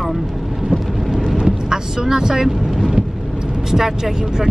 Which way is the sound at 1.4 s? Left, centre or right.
Centre.